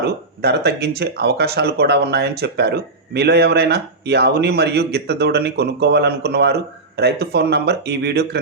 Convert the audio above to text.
ధర తగ్గించే అవకాశాలు కూడా ఉన్నాయని చెప్పారు. మీలో ఎవరైనా ఈ ఆవుని మరియు గిత్త దూడని కొనుక్కోవాలనుకున్న వారు రైతు ఫోన్ నంబర్ ఈ వీడియో క్రింద.